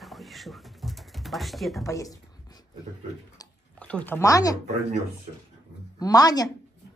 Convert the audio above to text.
Такой решил паштета поесть. Это кто это? Кто это? Маня? Пронесся. Маня.